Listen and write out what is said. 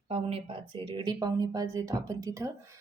4:45 आहे, रेडी 4:45 आहे, तर आपण तिथं.